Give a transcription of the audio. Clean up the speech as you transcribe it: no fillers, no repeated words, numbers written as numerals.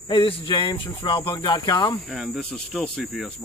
Hey, this is James from SurvivalPunk.com. And this is still CPS.